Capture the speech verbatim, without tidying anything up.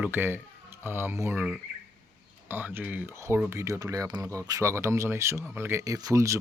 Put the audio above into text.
সকলোকে মোৰ আজি সৰু ভিডিঅ'টোলৈ আপোনালোকক স্বাগতম জনাইছোঁ। আপোনালোকে এই ফুলজোপা।